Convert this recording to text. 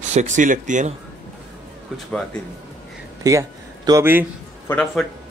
Sexy लगती है ना, कुछ बात ही नहीं। ठीक है, तो अभी फटाफट।